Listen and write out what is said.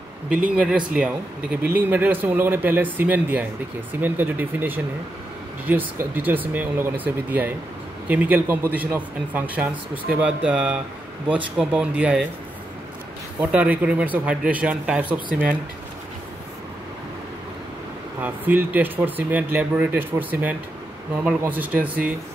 Building materials लिया हूँ। देखिए बिल्डिंग मटेरियल्स में उन लोगों ने पहले सीमेंट दिया है। देखिए सीमेंट का जो डेफिनेशन है डिटेल्स में उन लोगों ने सभी दिया है। Chemical composition of and functions, उसके बाद बॉच कंपाउंड दिया है, water requirements of hydration, types of cement, field test for cement, laboratory test for cement, normal consistency,